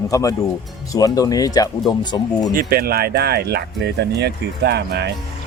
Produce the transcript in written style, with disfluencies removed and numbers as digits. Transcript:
เข้ามาดูสวนตรงนี้จะอุดมสมบูรณ์ที่เป็นรายได้หลักเลยตอนนี้ก็คือกล้าไม้